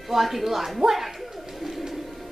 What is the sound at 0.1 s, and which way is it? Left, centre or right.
Speech, centre.